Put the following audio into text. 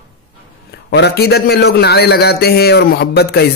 और अकीदत में लोग नारे लगाते हैं और मोहब्बत का।